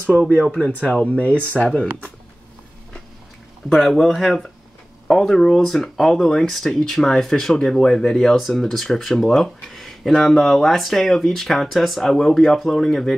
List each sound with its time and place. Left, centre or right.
0.4 s speech: left
3.6 s speech: centre